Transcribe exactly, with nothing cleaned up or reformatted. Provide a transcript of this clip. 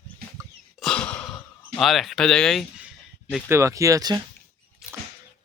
আর একটা জায়গায় দেখতে বাকি আছে।